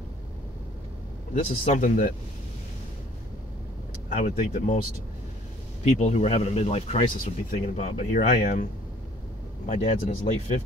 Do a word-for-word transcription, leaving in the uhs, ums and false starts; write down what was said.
This is something that I would think that most people who were having a midlife crisis would be thinking about, but here I am. My dad's in his late fifties.